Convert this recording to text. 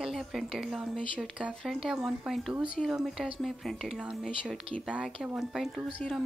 है। Printed lawn में shirt का फ्रंट है 1.20 मीटर्स में, प्रिंटेड लॉन में शर्ट की बैक है 1.20।